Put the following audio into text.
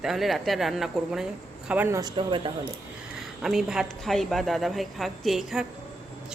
তাহলে রাতে আর রান্না করবো না, খাবার নষ্ট হবে। তাহলে আমি ভাত খাই বা দাদাভাই খাক, যেই খাক।